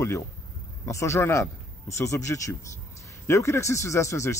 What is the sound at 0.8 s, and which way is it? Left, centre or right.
Speech, left.